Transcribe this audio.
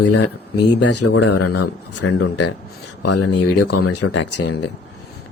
ఇలా మీ బ్యాచ్లో కూడా ఎవరైనా ఫ్రెండ్ ఉంటే వాళ్ళని ఈ వీడియో కామెంట్స్లో ట్యాగ్ చేయండి.